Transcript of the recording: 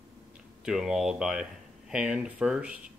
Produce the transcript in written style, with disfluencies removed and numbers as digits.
Do them all by hand first.